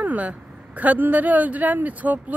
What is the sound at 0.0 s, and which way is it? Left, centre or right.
Speech, right.